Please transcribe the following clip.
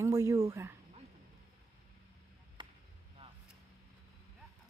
งบ่อยู่ค่ะ